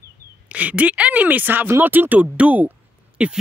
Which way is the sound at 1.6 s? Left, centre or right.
Right.